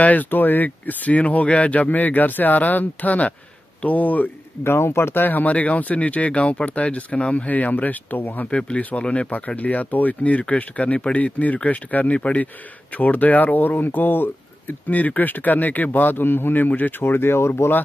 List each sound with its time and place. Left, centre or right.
0.0 s speech: left
4.6 s speech: left
5.2 s speech: left
8.5 s speech: left
9.6 s speech: left
17.0 s speech: left